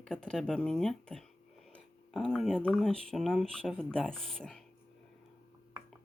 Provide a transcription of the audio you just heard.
Треба міняти, але я думаю, що нам ще вдасться.